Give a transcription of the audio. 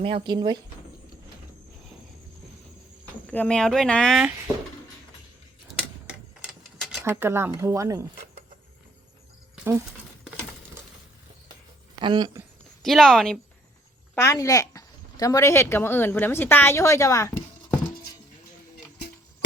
แมวกินเว้ย เกลือแมวด้วยนะ ผักกะหล่ำหัวหนึ่ง อัน จิหล่อนี่ ป้านี่แหละจำบ่ได้เห็ดกับมาอื่นผู้ใดมันสิตายอยู่เฮ้ยจ้ะว่ะ